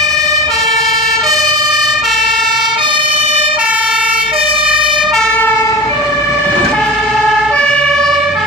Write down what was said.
(no speech)